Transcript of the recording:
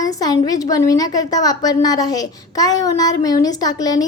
Sandwich बनविण्याकरिता वापरणार आहे. काय होणार मेयोनीज टाकल्याने?